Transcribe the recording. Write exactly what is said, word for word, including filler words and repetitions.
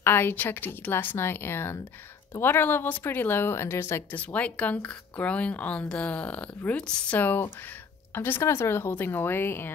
I checked last night and the water level's pretty low and there's like this white gunk growing on the roots, so I'm just gonna throw the whole thing away. And